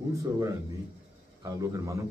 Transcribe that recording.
Curso de guaraní a los hermanos.